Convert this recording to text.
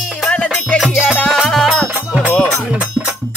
வலது கையடா. ஓஹோ.